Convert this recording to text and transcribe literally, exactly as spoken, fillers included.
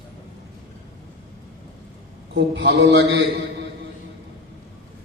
খুব ভালো লাগে।